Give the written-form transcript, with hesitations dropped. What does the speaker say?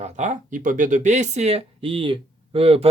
Да? І побєдобєсіє, і